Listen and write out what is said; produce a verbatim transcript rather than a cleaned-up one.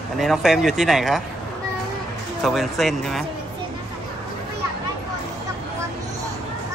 อันนี้น้องเฟรมอยู่ที่ไหนคะ Swensen's ใช่ไหม อยากได้ตัวนี้กับตัวนี้